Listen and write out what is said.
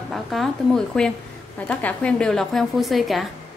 Báo có tới 10 khoen và tất cả khoen đều là khoen Fuji cả.